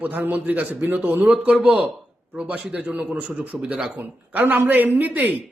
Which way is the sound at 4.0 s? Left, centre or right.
Right.